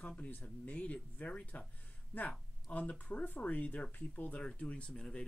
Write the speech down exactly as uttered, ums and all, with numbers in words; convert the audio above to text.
Companies have made it very tough. Now, on the periphery, there are people that are doing some innovative